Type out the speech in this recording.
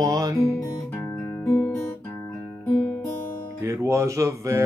It was a